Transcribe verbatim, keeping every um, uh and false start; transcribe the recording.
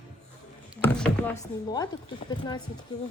Дуже класний лотик, тут п'ятнадцять кілограмів.